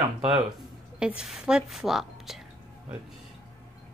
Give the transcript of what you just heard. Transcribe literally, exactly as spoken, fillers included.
On both. It's flip-flopped. Which.